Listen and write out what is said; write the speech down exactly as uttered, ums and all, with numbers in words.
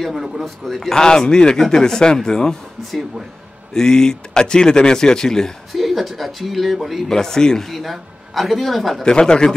Me lo conozco de pie a cabeza. Ah, Mira, qué interesante, ¿no? Sí, pues. Y a Chile también has ido a Chile. Sí, he ido a Chile, Bolivia, Brasil. Argentina. Argentina me falta. Te falta Argentina.